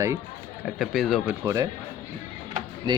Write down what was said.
একটা page open করে।